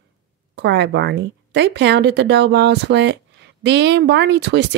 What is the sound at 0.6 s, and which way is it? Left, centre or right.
A woman's voice, right.